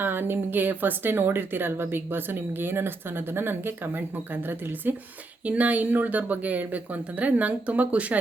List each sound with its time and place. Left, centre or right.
0.0 s speech: right